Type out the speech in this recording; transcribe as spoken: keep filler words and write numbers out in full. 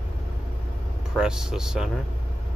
Press the center.